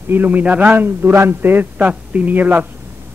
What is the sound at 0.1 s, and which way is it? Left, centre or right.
Speech, right.